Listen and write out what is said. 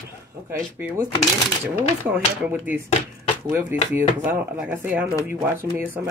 Okay, Spirit, what's the message? What's going to happen with this, whoever this is? Because I don't, like I said, I don't know if you watching me or somebody.